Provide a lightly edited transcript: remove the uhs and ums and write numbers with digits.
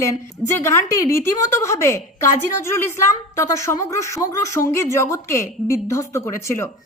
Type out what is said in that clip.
যে গানটি রীতিমতোভাবে কাজী নজরুল ইসলাম তথা সমগ্র সমগ্র সঙ্গীত জগৎকে বিধ্বস্ত করেছিল।